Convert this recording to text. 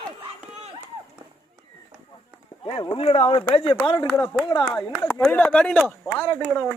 ஏய் ஒண்ணுடா, அவன பேச்சை பாராட்டுங்கடா, போங்கடா. என்னடா பேட்டிங்கடா, பாராட்டுங்கடா.